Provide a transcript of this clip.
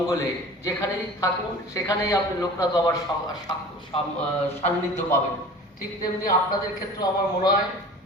জঙ্গলে যেখানেই থাকুন সেখানেই আপনি লোকনাথ বাবার সান্নিধ্য পাবেন। ঠিক তেমনি আপনাদের ক্ষেত্রেও আমার মনে হয়।